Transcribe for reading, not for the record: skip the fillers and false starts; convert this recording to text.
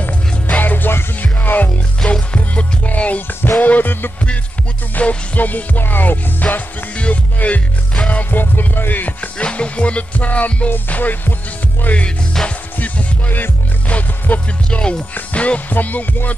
Gotta watch them y'all, dope in my drawers, poured in the bitch with them roaches on my wall. Got to live late, down bumper lane. In the winter time, no I'm great with this way. Got to keep it fade from the motherfucking Joe. Here come the one.